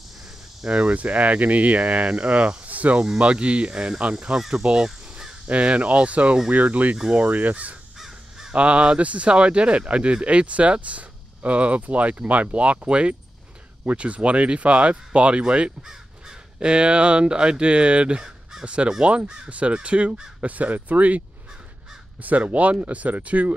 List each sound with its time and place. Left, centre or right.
0.7 s speech: right
4.4 s cricket: centre
4.6 s crow: centre
5.5 s speech: right
8.0 s crow: centre
8.5 s speech: right
22.2 s speech: right